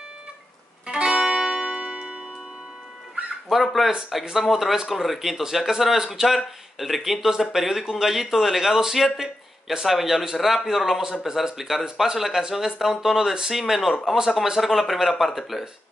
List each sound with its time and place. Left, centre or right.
0.8 s music: centre
3.4 s speech: centre